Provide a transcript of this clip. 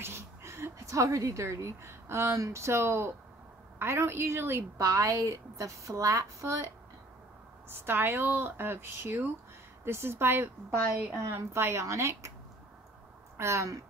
It's already dirty. So I don't usually buy the flat foot style of shoe. This is by Vionic.